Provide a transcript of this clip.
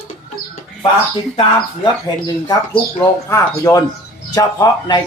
ฝากติดตามเสือเผ่นหนึ่งครับ ทุกโรงภาพยนตร์ เฉพาะใน